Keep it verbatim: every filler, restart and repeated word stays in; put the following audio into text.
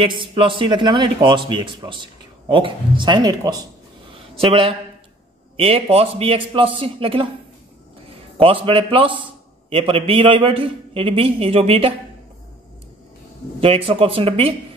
X plus C ଲେଖିଲା ମାନେ ଏଠି cos b x plus c ଲେଖିବ। ଓକେ, ସାଇନ୍ ଏଠି କସ୍। ସେଭଳିଆ a cos b x plus c ଲେଖିଲ, cos ବେଳେ ପ୍ଲସ୍, ଏ ପରେ ବି ରହିବ ଏଠି। ଏଠି ବି, ଏଇ ଯେଉଁ ବିଟା, ଯେଉଁ ଏକ୍ସର କୋଏଫିସିଏଣ୍ଟ ବି।